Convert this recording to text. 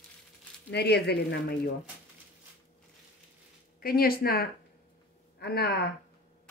Нарезали нам ее. Конечно, она